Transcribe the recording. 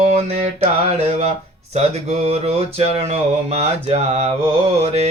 ને ટાળવા સદગુરુ ચરણોમાં જાવો રે.